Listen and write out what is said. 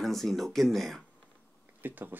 가능성이 높겠네요. 있다고.